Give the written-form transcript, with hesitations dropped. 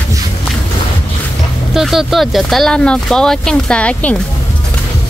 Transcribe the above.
Tôi cho ta là nó bỏ qua kinh ta kinh.